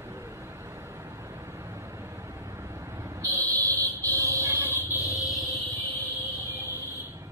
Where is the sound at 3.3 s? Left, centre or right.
Right.